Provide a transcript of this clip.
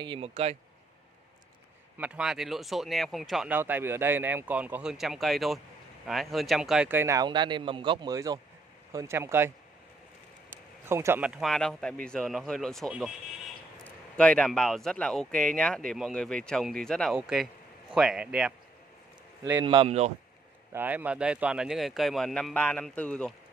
000 một cây. Mặt hoa thì lộn xộn nhưng em không chọn đâu, tại vì ở đây là em còn có hơn trăm cây thôi. Đấy, hơn trăm cây, cây nào cũng đã lên mầm gốc mới rồi. Hơn trăm cây. Không chọn mặt hoa đâu, tại bây giờ nó hơi lộn xộn rồi. Cây đảm bảo rất là ok nhá, để mọi người về trồng thì rất là ok. Khỏe, đẹp, lên mầm rồi. Đấy, mà đây toàn là những cái cây mà 53, 54 rồi.